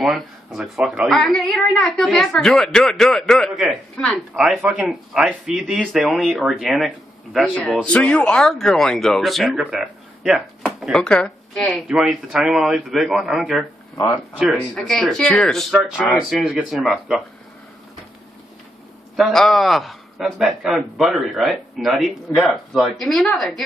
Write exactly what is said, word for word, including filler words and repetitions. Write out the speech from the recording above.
One. I was like, fuck it, I'll eat one. All right, I'm gonna eat it right now. I feel bad for her. Do it, do it, do it, do it. Okay. Come on. I fucking, I feed these. They only eat organic vegetables. So you are growing those. You Grip that, grip that. Yeah. Here. Okay. Okay. Do you want to eat the tiny one? I'll eat the big one. I don't care. Uh, Cheers. Cheers. Okay, cheers. Cheers. Just start chewing as soon as it gets in your mouth. Go. Not Ah. Uh, That's bad. Kind of buttery, right? Nutty. Yeah, it's like. Give me another. Give